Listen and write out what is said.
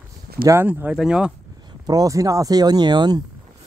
Diyan, nakita nyo? Frozen na kasi yun ngayon.